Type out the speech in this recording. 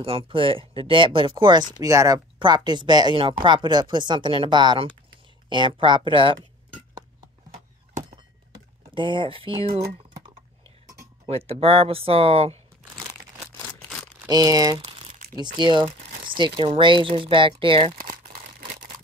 We're gonna put the that, but of course we gotta prop this back, you know, prop it up, put something in the bottom and prop it up. That few with the Barbasol, and you still stick them razors back there.